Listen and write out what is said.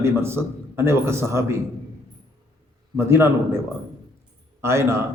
మర్సద్ అనే ఒక సహాబీ మదీనాలో ఉండేవారు. ఆయన